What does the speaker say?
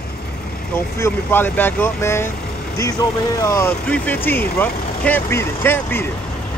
Gonna fill me probably back up, man. These over here, 315, bro. Can't beat it. Can't beat it.